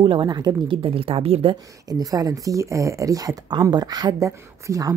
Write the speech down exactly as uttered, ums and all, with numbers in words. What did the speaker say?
وأنا عجبني جدا التعبير ده، ان فعلا في ريحه عنبر حادة وفي عنبر.